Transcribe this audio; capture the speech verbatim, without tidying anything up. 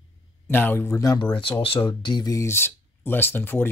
Now, remember, it's also D Vs less than forty.